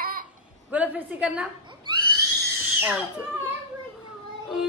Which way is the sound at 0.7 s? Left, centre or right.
Centre.